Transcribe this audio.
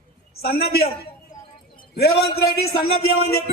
సన్నబియ్యం, రేవంత్ రెడ్డి సన్నబియ్యం అని చెప్పి.